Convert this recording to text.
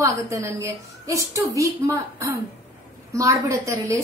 ಆಗುತ್ತೆ ನನ್ಗೆ, ಎಷ್ಟು ವೀಕ್ ಮಾಡ್ಬಿಡುತ್ತೆ.